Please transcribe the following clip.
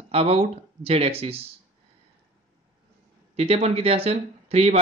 About Z axis. तिथे पण किती असेल? थ्री.